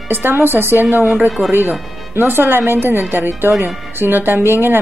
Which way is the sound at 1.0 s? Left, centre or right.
Right.